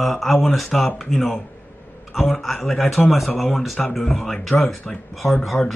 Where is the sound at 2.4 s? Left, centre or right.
Centre.